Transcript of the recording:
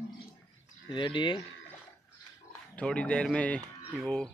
Ready है, थोड़ी देर में वो।